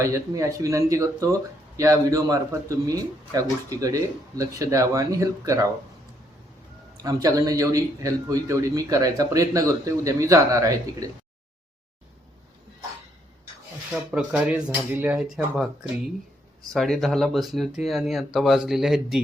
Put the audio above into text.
पाहिजेत. मी अशी विनंती करतो, या व्हिडिओमार्फत तुम्ही त्या गोष्टीकडे लक्ष द्यावं आणि हेल्प करावं. आमच्याकडनं जेवढी हेल्प होईल तेवढी मी करायचा प्रयत्न करतोय. उद्या मी जाणार आहे तिकडे. अशा प्रकारे झालेल्या आहेत ह्या भाकरी. 10:30ला बसली होती आणि आता वाजलेले आहेत 1:30.